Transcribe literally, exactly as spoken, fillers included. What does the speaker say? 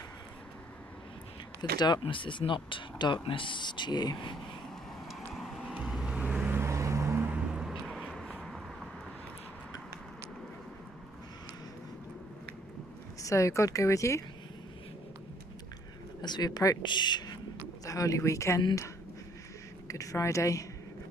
For the darkness is not darkness to you. So God go with you as we approach the Holy Weekend, Good Friday.